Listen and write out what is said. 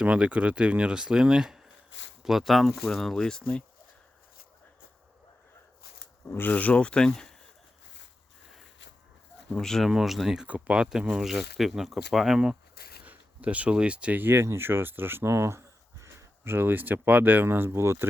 Декоративні рослини. Платан кленолисний. Вже жовтень. Вже можна їх копати, ми вже активно копаємо. Те, що листя є, нічого страшного. Вже листя падає, у нас було три.